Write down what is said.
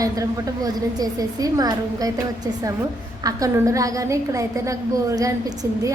సాయంత్రం పూట భోజనం చేసేసి మా రూమ్కి అయితే వచ్చేసాము. అక్కడ నుండి రాగానే ఇక్కడైతే నాకు బోర్గా అనిపించింది.